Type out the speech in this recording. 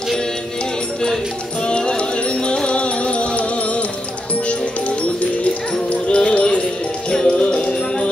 নিতে আয় মা, সকলে।